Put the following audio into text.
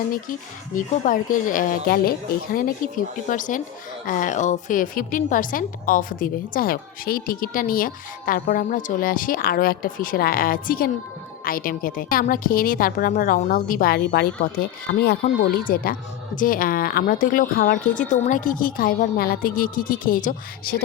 নাকি নিকো পার্কের গেলে এখানে নাকি 50% 15% অফ দিবে। যাই হোক, সেই টিকিটটা নিয়ে তারপর আমরা চলে আসি আরও একটা ফিশের চিকেন আইটেম খেতে। আমরা খেয়ে নিয়ে তারপর আমরা রওনাও দিই বাড়ির পথে। আমি এখন বলি যেটা যে আমরা তো এগুলো খাবার খেয়েছি, তোমরা কী কী খাইবার মেলাতে গিয়ে কী কী খেয়েছো সেটা।